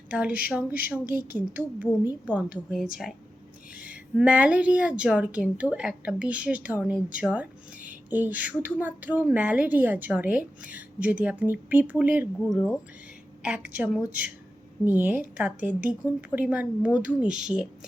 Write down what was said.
তাহলে সঙ্গে সঙ্গেই কিন্তু বমি বন্ধ হয়ে যায়। ম্যালেরিয়া জ্বর কিন্তু একটা বিশেষ ধরনের জ্বর। এই শুধুমাত্র ম্যালেরিয়া জ্বরে যদি আপনি পিপুলের গুঁড়ো 1 চামচ নিয়ে তাতে দ্বিগুণ পরিমাণ মধু মিশিয়ে।